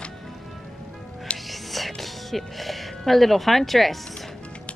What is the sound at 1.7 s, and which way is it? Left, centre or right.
Music, centre.